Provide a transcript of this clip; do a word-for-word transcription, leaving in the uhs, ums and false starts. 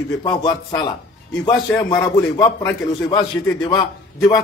Ne veut pas voir ça là. Il va chez un marabout, il va prendre quelque chose, il va jeter devant, devant.